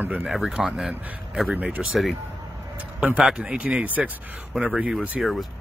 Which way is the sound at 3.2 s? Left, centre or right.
Centre.